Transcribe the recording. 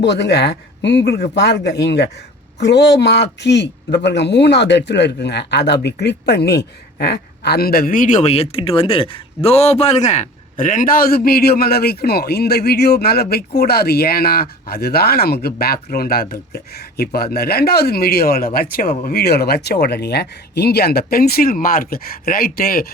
போதுங்க உங்களுக்கு பாருங்கள், இங்கே குரோமாக்கி இந்த பாருங்க மூணாவது இடத்துல இருக்குங்க. அதை அப்படி கிளிக் பண்ணி அந்த வீடியோவை எடுத்துகிட்டு வந்து இதோ பாருங்க, ரெண்டாவது வீடியோ மேலே வைக்கணும். இந்த வீடியோ மேலே வைக்கக்கூடாது, ஏன்னா அதுதான் நமக்கு பேக்ரவுண்டாக இருக்குது. இப்போ அந்த ரெண்டாவது வீடியோவில் வச்ச உடனே இங்கே அந்த pencil mark right.